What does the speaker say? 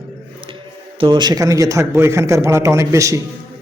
তো সেখানে গিয়ে থাকবো। এখানকার ভাড়াটা অনেক বেশি।